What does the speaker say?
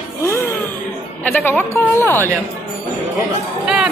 É da Coca-Cola, olha. É.